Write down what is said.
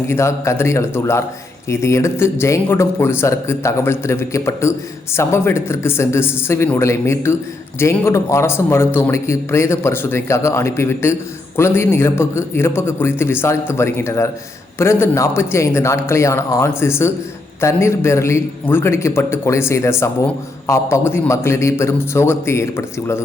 சங்கீதா கதறி அழுதுள்ளார். இதையடுத்து ஜெயங்கொண்டம் போலீசாருக்கு தகவல் தெரிவிக்கப்பட்டு சம்பவ இடத்திற்கு சென்று சிசுவின் உடலை மீட்டு ஜெயங்கொண்டம் அரசு மருத்துவமனைக்கு பிரேத பரிசோதனைக்காக அனுப்பிவிட்டு குழந்தையின் இறப்புக்கு குறித்து விசாரித்து வருகின்றனர். பிறந்து 45 நாட்களேயான ஆண் சிசு தண்ணீர் பேரலில் மூழ்கடிக்கப்பட்டு கொலை செய்த சம்பவம் அப்பகுதி மக்களிடையே பெரும் சோகத்தை ஏற்படுத்தியுள்ளது.